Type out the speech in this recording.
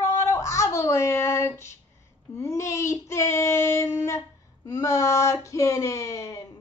Avalanche, Nathan MacKinnon.